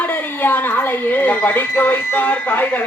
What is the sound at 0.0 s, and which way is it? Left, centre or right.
Speech, left.